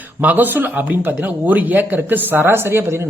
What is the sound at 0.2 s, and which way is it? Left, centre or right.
A man's voice, right.